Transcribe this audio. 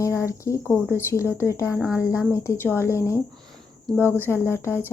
আর কি কৌটো ছিল, তো এটা আনলাম। এতে জল এনে বক্স ঝালনাটায়।